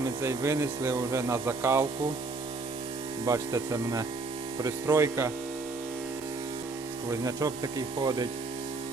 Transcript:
Ми цей винесли вже на закалку. Бачите, це мене пристройка. Сквознячок такий ходить.